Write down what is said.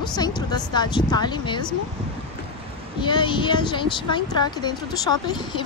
No centro da cidade de Tallinn mesmo. E aí a gente vai entrar aqui dentro do shopping e